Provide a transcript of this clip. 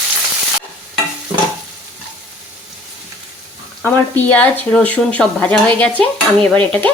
আমার পেঁয়াজ রসুন সব ভাজা হয়ে গেছে, আমি এবার এটাকে